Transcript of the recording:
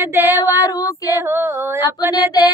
देवरू के हो, अपने।